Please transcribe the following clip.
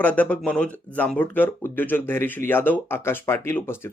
प्राध्यापक मनोज जांभोटकर, उद्योजक धैर्यशील यादव, आकाश पाटील उपस्थित.